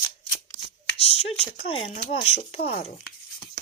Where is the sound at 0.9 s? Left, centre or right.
Left.